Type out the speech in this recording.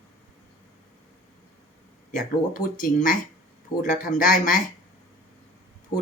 อยากรู้ว่าพูดจริงไหม พูดแล้วทำได้ไหม